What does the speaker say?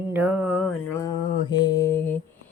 Don't.